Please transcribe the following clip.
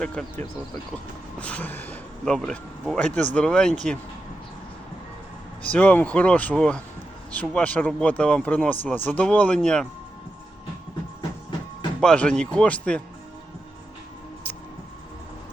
Капець, отако. Добре, бувайте здоровенькі. Всього вам хорошого, щоб ваша робота вам приносила задоволення, бажані кошти.